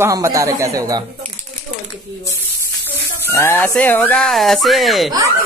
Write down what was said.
हम बता रहे कैसे होगा, ऐसे होगा, ऐसे।